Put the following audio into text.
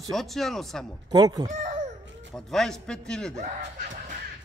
Socijalno samo. Koliko? Pa 25.000.